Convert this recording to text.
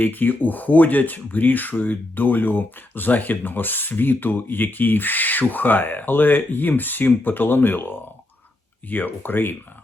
Які уходять, вирішують долю західного світу, який вщухає. Але їм всім поталанило. Є Україна.